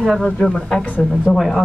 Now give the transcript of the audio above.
Have a German accent, and so I.